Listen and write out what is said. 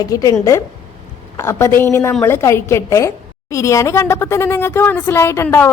ആക്കിയിട്ടുണ്ട്. അപ്പോൾ അതേ ഇനി നമ്മൾ കഴിക്കട്ടെ. ബിരിയാണി കണ്ടപ്പോൾ തന്നെ നിങ്ങൾക്ക് മനസ്സിലായിട്ടുണ്ടാവും.